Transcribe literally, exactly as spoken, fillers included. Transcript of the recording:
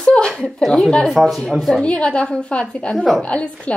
Verlierer, Darf mit dem Fazit anfangen. Verlierer darf im Fazit anfangen. Genau. Alles klar.